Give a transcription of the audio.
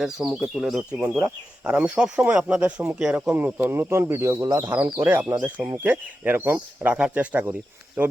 সম্মুখে তুলে ধরছি বন্ধুরা। আর আমি সব সময় আপনাদের সম্মুখে এরকম নতুন নতুন ভিডিওগুলো ধারণ করে আপনাদের সম্মুখে এরকম রাখার চেষ্টা করি। তো।